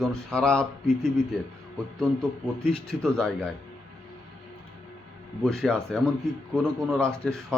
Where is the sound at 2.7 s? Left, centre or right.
Centre.